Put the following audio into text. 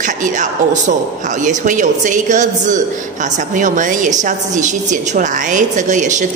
Cut it out also，好，也会有这一个字，好，小朋友们也是要自己去剪出来，这个也是。